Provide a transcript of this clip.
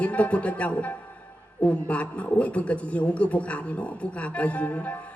เห็นพระพุทธเจ้า อุ้มบาตรมาโอ้ยเพิ่นก็สิหิวคือผู้ขานี่เนาะผู้ขาก็หิว